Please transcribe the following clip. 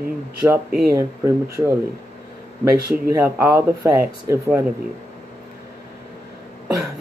You jump in prematurely. Make sure you have all the facts in front of you.